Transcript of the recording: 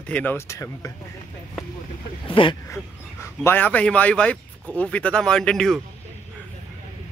थे ना उस टाइम पे। भाई यहाँ पे हिमायू भाई वो पीता था माउंटेन ड्यू।